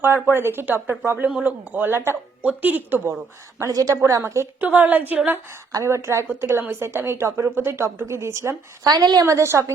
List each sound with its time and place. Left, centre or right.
0.0 s speech: right
3.7 s a woman's voice: right
4.6 s speech: right
5.7 s a woman's voice: right
8.9 s a woman's voice: right